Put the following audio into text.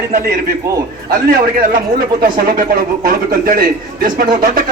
ನಲ್ಲಿ ಇರಬೇಕು, ಅಲ್ಲಿ ಅವರಿಗೆ ಎಲ್ಲ ಮೂಲಭೂತ ಸೌಲಭ್ಯ ಕೊಡಬೇಕು ಅಂತೇಳಿ ದೇಶಪಾಂಡೆ ದೊಡ್ಡ.